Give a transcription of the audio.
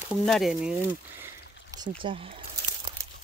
봄날에는 진짜.